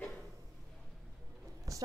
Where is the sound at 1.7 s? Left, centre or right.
Right.